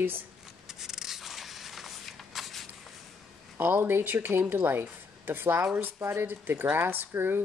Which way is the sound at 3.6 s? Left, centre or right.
Right.